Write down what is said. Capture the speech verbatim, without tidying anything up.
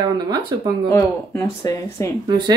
Grabando más, supongo. O no sé, sí. No sé.